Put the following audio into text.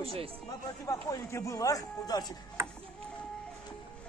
6. На противоходике был, а? Ударчик.